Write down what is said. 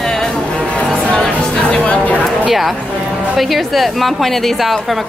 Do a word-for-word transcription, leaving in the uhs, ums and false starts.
Is this another Disney one? Yeah. Yeah. But here's the, Mom pointed these out from